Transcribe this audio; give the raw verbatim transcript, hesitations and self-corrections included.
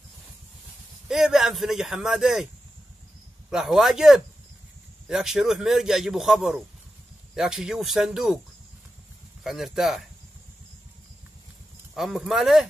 إيه بقى في نجع حمادي؟ راح واجب ياكش يروح ما يرجع يجيبوا خبره، ياكش يجيبوا في صندوق. خلينا نرتاح. أمك ماله؟